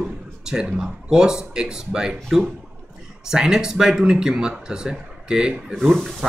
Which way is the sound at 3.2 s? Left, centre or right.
Centre.